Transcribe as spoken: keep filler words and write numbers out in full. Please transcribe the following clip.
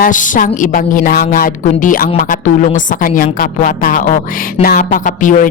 Siyang ibang hinangad kundi ang makatulong sa kanyang kapwa-tao. Napaka-pure.